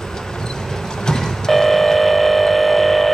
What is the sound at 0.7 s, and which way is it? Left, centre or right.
Vehicle, centre.